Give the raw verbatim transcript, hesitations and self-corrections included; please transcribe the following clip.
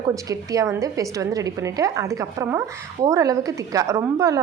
கொஞ்சம் கெட்டியாக வந்து பேஸ்ட் வந்து ரெடி பண்ணிவிட்டு அதுக்கப்புறமா ஓரளவுக்கு திக்காக, ரொம்ப.